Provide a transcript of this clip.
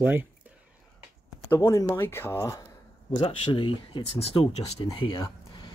Way. The one in my car was actually, it's installed just in here.